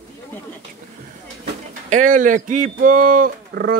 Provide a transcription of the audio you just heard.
El equipo.